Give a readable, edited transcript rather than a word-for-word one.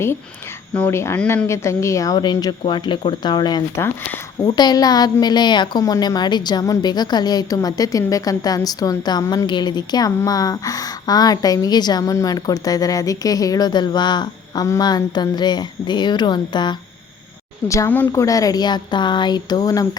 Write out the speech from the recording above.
ನೋಡಿ, ಅಣ್ಣನಿಗೆ ತಂಗಿ ಯಾವ ರೇಂಜಿಗೆ ಕ್ವಾಟ್ಲೆ ಕೊಡ್ತಾವಳೆ ಅಂತ. ಊಟ ಎಲ್ಲ ಆದಮೇಲೆ ಯಾಕೋ ಮೊನ್ನೆ ಮಾಡಿದ ಜಾಮೂನ್ ಬೇಗ ಖಾಲಿ ಆಯಿತು, ಮತ್ತೆ ತಿನ್ನಬೇಕಂತ ಅನಿಸ್ತು ಅಂತ ಅಮ್ಮನಿಗೆ ಹೇಳಿದ್ದಕ್ಕೆ ಅಮ್ಮ ಆ ಟೈಮಿಗೆ ಜಾಮೂನ್ ಮಾಡಿಕೊಡ್ತಾ ಇದ್ದಾರೆ. ಅದಕ್ಕೆ ಹೇಳೋದಲ್ವಾ, ಅಮ್ಮ ಅಂತಂದರೆ ದೇವರು ಅಂತ. ಜಾಮೂನ್ ಕೂಡ ರೆಡಿ ಆಗ್ತಾ ಇತ್ತು. ನಮ್ಮ.